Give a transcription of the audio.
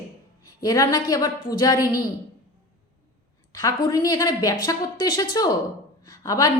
এরা নাকি আবার পূজারিনী, ঠাকুরিনী এখানে ব্যবসা করতে এসেছো, আবার।